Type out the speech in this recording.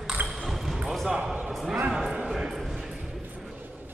Rosa.